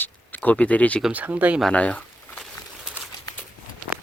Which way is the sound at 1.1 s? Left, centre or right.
Right.